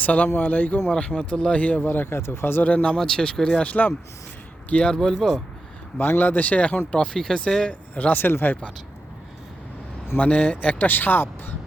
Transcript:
আসসালামু আলাইকুম রহমতুল্লাহি বারাকাতু। ফজরের নামাজ শেষ করে আসলাম। কি আর বলবো, বাংলাদেশে এখন টপিক হয়েছে রাসেল ভাইপার, মানে একটা সাপ।